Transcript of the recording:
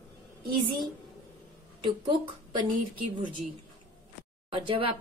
Easy to cook paneer की भुर्जी। और जब आप